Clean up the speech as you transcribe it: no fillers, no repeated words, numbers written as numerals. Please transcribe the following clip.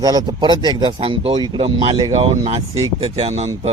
झालं तर परत एकदा सांगतो, इकडं मालेगाव, नाशिक, त्याच्यानंतर.